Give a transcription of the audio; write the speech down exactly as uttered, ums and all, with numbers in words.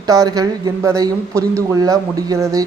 விட்டார்கள் என்பதையும் புரிந்து கொள்ள முடிகிறது.